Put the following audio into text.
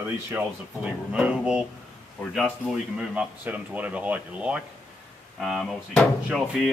These shelves are fully removable or adjustable. You can move them up and set them to whatever height you like. Obviously, shelf here.